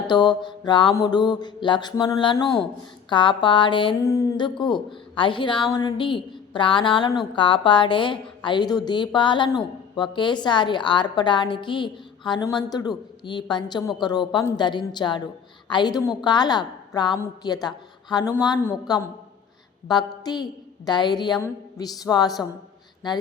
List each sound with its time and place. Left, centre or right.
0.1 s a woman's voice: centre